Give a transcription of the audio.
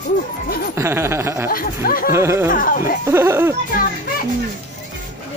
Capek.